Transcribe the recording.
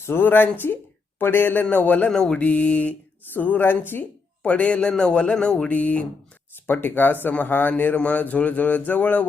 सुरांची पडेल नवलन उडी, सुरांची पडेल नवलन उडी. स्फटिका समहा निर्मळ झुळझुळ जवळ.